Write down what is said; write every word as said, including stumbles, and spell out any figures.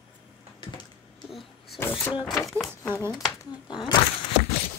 So it should look like this. Okay, like that.